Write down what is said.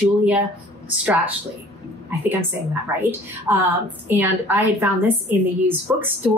Julia Strachey. I think I'm saying that right. And I had found this in the used bookstore.